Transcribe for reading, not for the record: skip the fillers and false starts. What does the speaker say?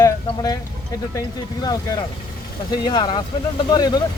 നമ്മളെ എന്റർടൈൻ ചെയ്യിപ്പിക്കുന്ന ആൾക്കാരാണ്. പക്ഷേ ഈ ഹറാസ്മെന്റ് ഉണ്ടെന്ന് പറയുന്നത്.